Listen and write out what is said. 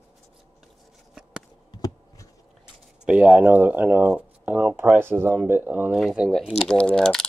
But yeah, I know prices on anything that he's in have